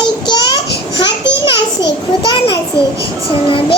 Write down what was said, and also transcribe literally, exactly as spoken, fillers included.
কে হাতি নাচে, খুদা নাচে, শোনাবে।